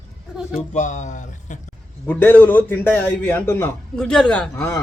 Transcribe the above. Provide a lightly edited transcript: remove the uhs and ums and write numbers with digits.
Super. గుడ్డెలుగులు తింటాయా ఇవి అంటున్నా? గుడ్డెలుగా?